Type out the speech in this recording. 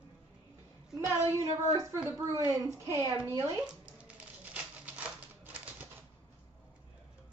Metal Universe for the Bruins, Cam Neely.